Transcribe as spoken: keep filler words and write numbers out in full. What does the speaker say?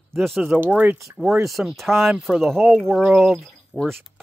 This is a worry, worrisome time for the whole world. We're